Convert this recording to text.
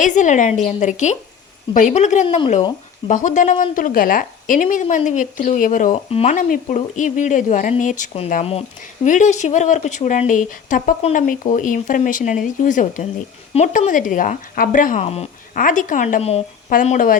Praise అందరికీ. Bible గ్రంథంలో బహుధనవంతులు గల 8 మంది వ్యక్తులు ఎవరో మనం ఇప్పుడు ఈ వీడియో ద్వారా నేర్చుకుందాము. వీడియో చివరి వరకు చూడండి, తప్పకుండా మీకు ఈ ఇన్ఫర్మేషన్ అనేది యూజ్ అవుతుంది. మొట్టమొదటిగా అబ్రహాము. ఆది కాండము 13వ.